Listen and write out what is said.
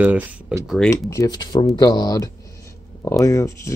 A great gift from God. All you have to